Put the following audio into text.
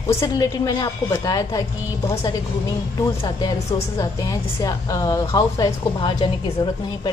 उससे रिलेटेड मैंने आपको बताया था कि बहुत सारे ग्रूमिंग टूल्स आते हैं, रिसोर्सेज आते हैं, जिससे हाउस वाइफ को बाहर जाने की ज़रूरत नहीं पड़ती।